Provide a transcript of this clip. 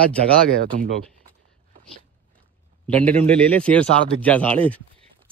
जगह गए हो तुम लोग। डंडे डंडे ले ले, शेर सार दिख जाए साढ़े।